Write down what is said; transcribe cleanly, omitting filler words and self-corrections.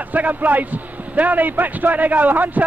Second place. Down the back straight they go. Hunter.